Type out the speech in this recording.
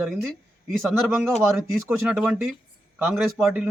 జరిగింది. ఈ సందర్భంగా వారిని తీసుకొచ్చినటువంటి కాంగ్రెస్ పార్టీ.